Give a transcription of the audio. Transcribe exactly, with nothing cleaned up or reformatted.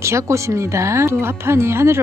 기와꽃입니다. 또 합판이 하늘을